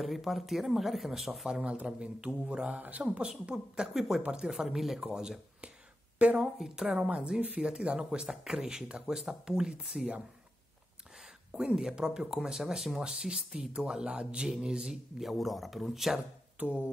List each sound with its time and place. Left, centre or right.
0.0 s speech: centre
1.5 s speech: right
6.1 s speech: right
6.6 s speech: centre
7.0 s speech: right
11.5 s speech: centre
15.2 s speech: centre
16.6 s speech: right